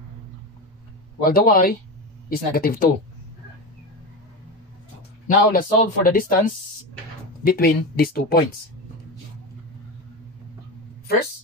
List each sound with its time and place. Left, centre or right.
1.2 s speech: left
5.3 s speech: left